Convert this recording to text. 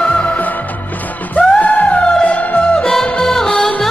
Tout le monde aimera.